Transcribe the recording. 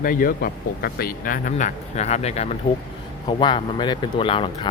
ได้เยอะกว่าปกตินะน้ำหนักนะครับในการบรรทุก เพราะว่ามันไม่ได้เป็นตัวราวหลังคา